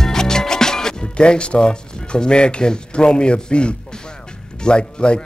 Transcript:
With Gang Starr, Premier can throw me a beat like